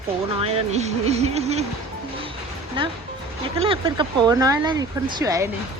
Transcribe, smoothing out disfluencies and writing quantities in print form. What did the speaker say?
โปน้อยแล้วนี่ นะเดี๋ยวก็เลิกเป็นกระโปน้อยแล้วนี่คนสวยนี่